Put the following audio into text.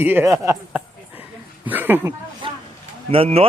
Nan